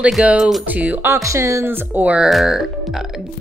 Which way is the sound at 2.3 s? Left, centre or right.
Centre.